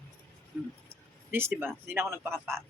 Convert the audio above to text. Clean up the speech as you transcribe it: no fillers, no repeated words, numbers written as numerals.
This, diba? Hindi na ako nagpakapat.